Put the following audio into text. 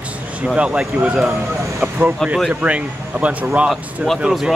She felt like it was appropriate to bring a bunch of rocks to the Philippines.